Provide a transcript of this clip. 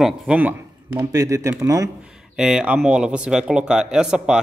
Pronto, vamos lá. Não vamos perder tempo não. A mola, você vai colocar essa parte.